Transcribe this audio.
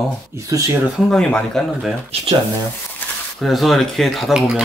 이쑤시개를 상당히 많이 깠는데요. 쉽지 않네요. 그래서 이렇게 닫아보면.